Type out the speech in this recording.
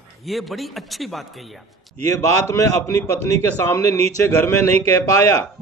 ये बड़ी अच्छी बात कही आप। ये बात मैं अपनी पत्नी के सामने नीचे घर में नहीं कह पाया।